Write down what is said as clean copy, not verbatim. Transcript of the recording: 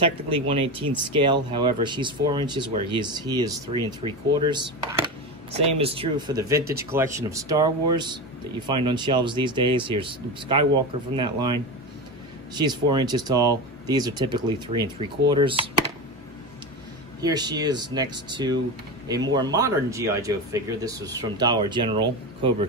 Technically 1/18 scale, however, she's 4 inches where he is 3 3/4. Same is true for the vintage collection of Star Wars that you find on shelves these days. Here's Luke Skywalker from that line. She's 4 inches tall. These are typically 3 3/4. Here she is next to a more modern G.I. Joe figure. This was from Dollar General, Cobra.